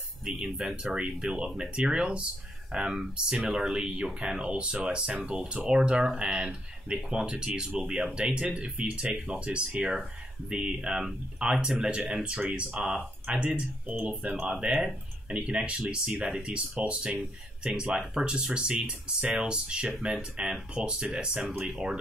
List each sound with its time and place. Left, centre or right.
0.2 s speech: centre
12.8 s speech: centre
13.8 s speech: right
14.4 s speech: centre